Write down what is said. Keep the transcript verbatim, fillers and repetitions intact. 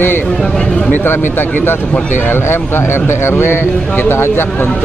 Mitra-mitra kita seperti L M K, R T R W, kita ajak untuk